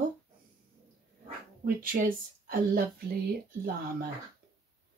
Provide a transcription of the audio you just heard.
Which is a lovely llama.